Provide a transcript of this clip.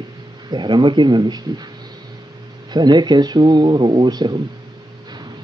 İhrama girmemişti. Fenekesu ru'usehum.